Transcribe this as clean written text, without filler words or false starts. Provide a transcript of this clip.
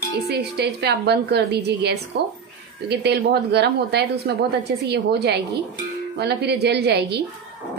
इसी स्टेज पे आप बंद कर दीजिए गैस को, क्योंकि तेल बहुत गर्म होता है तो उसमें बहुत अच्छे से ये हो जाएगी, वरना फिर ये जल जाएगी। तो